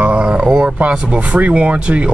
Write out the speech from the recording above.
Or possible free warranty.